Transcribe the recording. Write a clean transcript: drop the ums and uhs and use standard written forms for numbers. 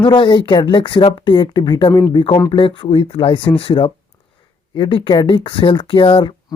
বন্ধুরা, এই ক্যাডলেক্স সিরাপটি একটি vitamin B complex with lysine syrup. এটি ক্যাডিক্স হেলথ কেয়ার।